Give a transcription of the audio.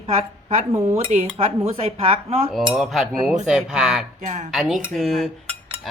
ผัดหมูติผัดหมูใส่ผักเนาะ อ๋อผัดหมูใส่ผัก จ้า อันนี้คือ